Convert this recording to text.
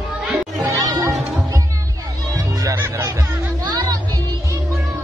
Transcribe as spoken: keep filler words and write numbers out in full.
Buyar.